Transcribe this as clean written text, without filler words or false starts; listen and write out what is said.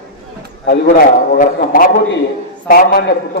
అది కూడా ఒక రకంగా మాపోటి సామాన్య కుటుంబ.